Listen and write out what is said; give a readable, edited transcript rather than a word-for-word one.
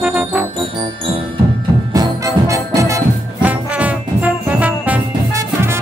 (no speech)